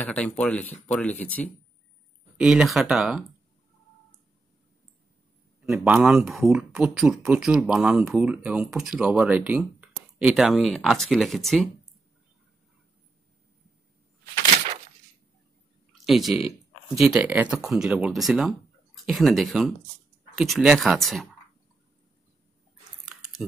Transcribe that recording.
লেখাটা আমি পরে লিখেছি। এই লেখাটা মানে বানান ভুল, প্রচুর প্রচুর বানান ভুল এবং প্রচুর ওভার রাইটিং। এটা আমি আজকে লিখেছি। এই যে যেটা এতক্ষণ যেটা বলতেছিলাম, এখানে দেখুন কিছু লেখা আছে।